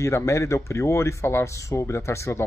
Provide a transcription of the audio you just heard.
A Mary Del Priore falar sobre a Tarsila do